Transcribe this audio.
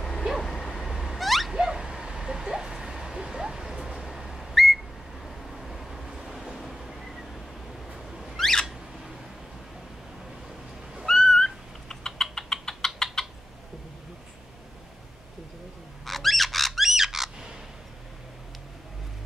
Yo. Yo.